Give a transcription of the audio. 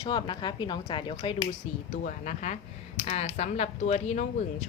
ชอบนะคะ พี่น้องจ๋าเดี๋ยวค่อยดู 4 ตัวนะคะ สำหรับตัวที่น้องหวึง